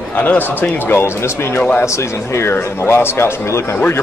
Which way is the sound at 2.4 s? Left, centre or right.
Left.